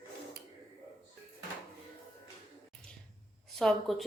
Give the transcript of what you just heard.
সব কচু।